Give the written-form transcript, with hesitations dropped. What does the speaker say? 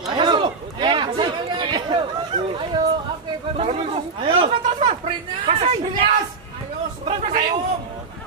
Ayo. Ayo, oke, ayo. Terus, Mas. Passing. Ayo, terus, passing.